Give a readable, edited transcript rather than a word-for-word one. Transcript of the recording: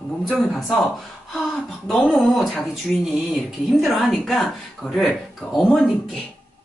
몸종이 가서 막 너무 자기 주인이 이렇게 힘들어하니까 그거를 그 어머님께.